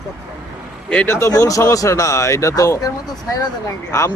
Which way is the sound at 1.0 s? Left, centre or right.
Left.